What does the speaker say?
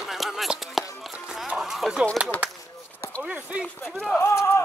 Let's go, let's go. Oh, here, see? Keep it up.